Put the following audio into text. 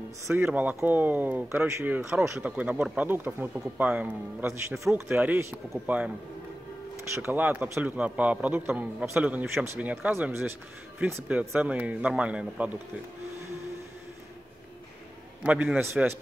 Сыр, молоко, короче, хороший такой набор продуктов. Мы покупаем различные фрукты, орехи покупаем, шоколад, абсолютно по продуктам, абсолютно ни в чем себе не отказываем здесь. В принципе, цены нормальные на продукты. Мобильная связь.